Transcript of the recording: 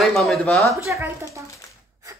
Mamy dwa. Poczekaj, tata.